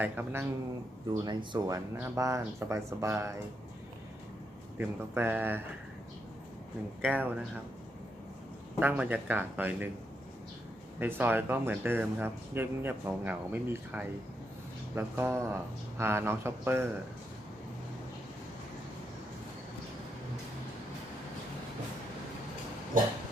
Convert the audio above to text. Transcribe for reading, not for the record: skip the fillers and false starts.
ครับนั่งอยู่ในสวนหน้าบ้านสบายๆดื่มกาแฟ หนึ่งแก้วนะครับ ตั้งบรรยากาศหน่อยหนึ่ง ในซอยก็เหมือนเดิมครับ เงียบๆเหงาๆไม่มีใคร แล้วก็พาน้องชอปเปอร์